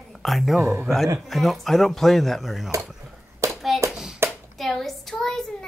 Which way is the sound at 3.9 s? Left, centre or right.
Centre.